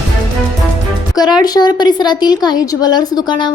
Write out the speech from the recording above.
कराड शहर परिसरातील काही ज्वेलर्स दुकानावर.